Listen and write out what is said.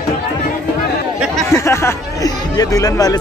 ये दुल्हन वाले।